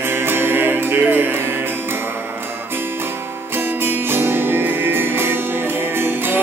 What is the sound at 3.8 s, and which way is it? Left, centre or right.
Music, right.